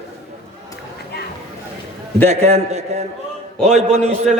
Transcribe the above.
দেখেন ওই বনি ইসরায়েল।